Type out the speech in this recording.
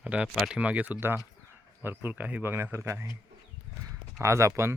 आता पाठीमागे सुद्धा भरपूर काही बघण्यासारखं आहे. आज आपण.